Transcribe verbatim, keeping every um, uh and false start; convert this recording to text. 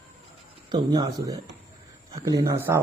သုညဆိုတဲ့ကလင်ဒါစ။